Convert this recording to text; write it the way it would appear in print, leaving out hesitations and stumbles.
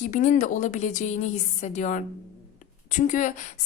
Gibinin de olabileceğini hissediyor. Çünkü.